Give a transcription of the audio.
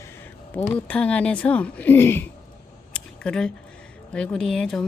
목욕탕 안에서 이거를 얼굴에 좀.